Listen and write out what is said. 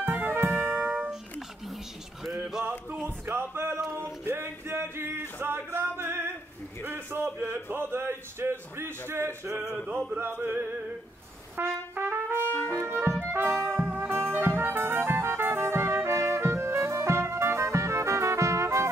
My wam tu z kapelą pięknie dziś zagramy. Wy sobie podejdźcie, zbliżcie się do bramy.